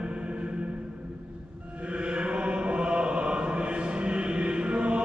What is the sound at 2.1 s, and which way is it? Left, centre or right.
Chant, right.